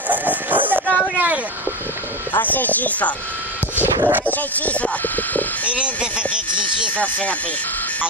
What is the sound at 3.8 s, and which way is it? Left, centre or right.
Speech, right.